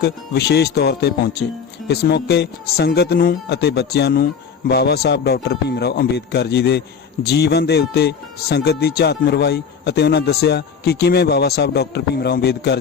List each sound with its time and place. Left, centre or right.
0.0 s speech: left